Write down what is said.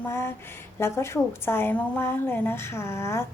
มากๆ แล้วก็ถูกใจมากๆเลยนะคะ